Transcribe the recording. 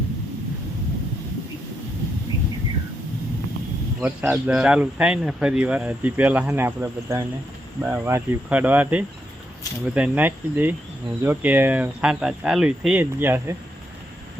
વરસાદ ચાલુ થાય ને ફરી વાર તે પહેલાં હે ને આપણે બધાને વાઢી ખડ વાઢી બધાને નાખી દઈ. જો કે છાંટા ચાલુ થઈ જ ગયા છે.